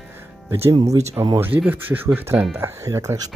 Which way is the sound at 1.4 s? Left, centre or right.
Centre.